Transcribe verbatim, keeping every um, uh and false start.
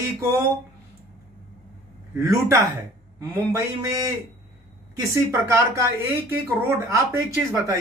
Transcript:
को लूटा है। मुंबई में किसी प्रकार का एक एक रोड, आप एक चीज बताइए।